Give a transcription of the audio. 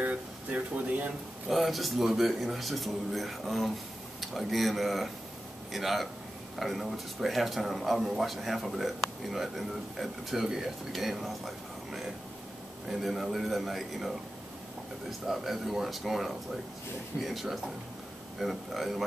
There toward the end? Just a little bit, just a little bit. Again, I didn't know what to expect. Halftime, I remember watching half of it at the end of, at the tailgate after the game, and I was like, oh man. And then later that night, as they stopped, as they weren't scoring, I was like, it's going to be interesting. And my